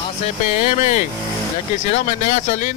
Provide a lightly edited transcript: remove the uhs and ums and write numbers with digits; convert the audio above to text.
ACPM, le quisieron vender gasolina.